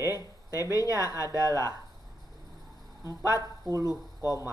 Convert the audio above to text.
TB-nya adalah 40,5.